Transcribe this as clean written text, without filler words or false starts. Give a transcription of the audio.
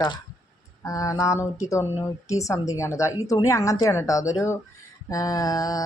490 something ആണ്. ഈ തുണി അങ്ങനത്തെയാണ് കേട്ടോ. അതൊരു.